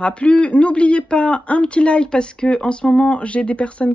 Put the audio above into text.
Plu. N'oubliez pas un petit like parce que en ce moment j'ai des personnes